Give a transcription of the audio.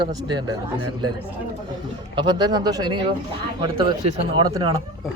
First day ഉണ്ടായിരുന്നു, ഞാൻ ഇല്ലായിരുന്നു. അപ്പോൾ എന്തായാലും സന്തോഷം. ഇനി അടുത്ത സീസൺ ഓണത്തിന് കാണാം.